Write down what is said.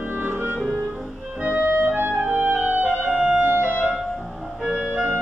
(no speech)